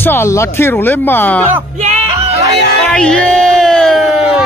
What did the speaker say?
साला थेर'लै मा आये।